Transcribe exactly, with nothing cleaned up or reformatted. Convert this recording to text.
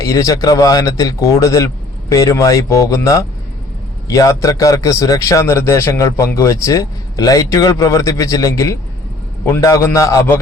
ഇരുചക്ര വാഹനത്തിൽ കൂടുതൽ പേരുമായി പോകുന്ന യാത്രക്കാർക്ക് സുരക്ഷാ നിർദ്ദേശങ്ങൾ പങ്കുവച്ച് ലൈറ്റുകൾ പ്രവർത്തിപ്പിച്ചില്ലെങ്കിൽ ഉണ്ടാകുന്ന അപകട.